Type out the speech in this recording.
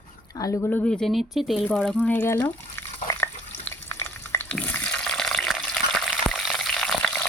আলুগুলো ভেজে নিচ্ছি, তেল গরম হয়ে গেল।